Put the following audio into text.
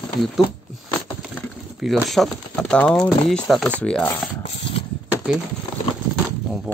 YouTube, video short, atau di status WA. Oke. Mumpung.